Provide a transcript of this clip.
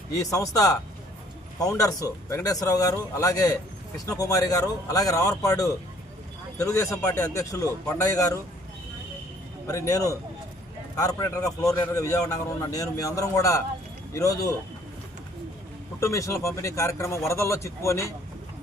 ఈ సంస్థ ఫౌండర్స్ వెంకటేశ్వరరావు గారు, అలాగే కృష్ణకుమారి గారు, అలాగే రామవరప్పాడు తెలుగుదేశం పార్టీ అధ్యక్షులు కొండయ్య గారు, మరి నేను కార్పొరేటర్గా, ఫ్లోర్ లీడర్గా విజయవాడ నగరం ఉన్న నేను, మేమందరం కూడా ఈరోజు కుట్టు మిషన్ల పంపిణీ కార్యక్రమం వరదల్లో చిక్కుకొని.